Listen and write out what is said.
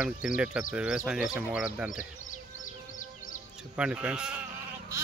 తిండి ఎట్లా వస్తుంది? వ్యవసాయం చేసే మొగడద్దంటే చెప్పండి ఫ్రెండ్స్.